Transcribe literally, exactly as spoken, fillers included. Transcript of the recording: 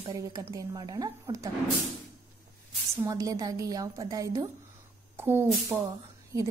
ಬರಿಬೇಕಂತ ಏನು ಮಾಡೋಣ ನೋಡ್ತಾ ಹೋಗೋಣ. ಸೊ ಮೊದಲೇದಾಗಿ ಯಾವ ಪದ ಇದು? ಕೂಪ. ಇದು.